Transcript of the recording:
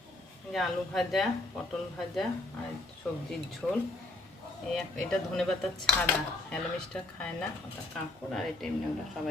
যে আলু ভাজা, পটল ভাজা আর সবজির ঝোল। এটা ধনে পাতা ছাড়া, হ্যালো মিস্টার খায় না, ওটা কাঁকড়, আর এটা এমনি ওরা সবাই।